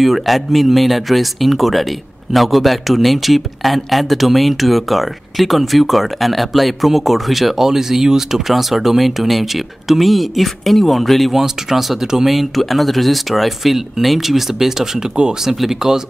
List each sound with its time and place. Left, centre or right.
0.0 s speech: centre